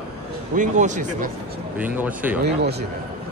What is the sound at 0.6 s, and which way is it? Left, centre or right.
Speech, right.